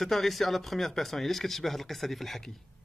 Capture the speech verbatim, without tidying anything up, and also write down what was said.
C'est un récit à la première personne. علاش كتشبه هذه القصة دي في الحكي؟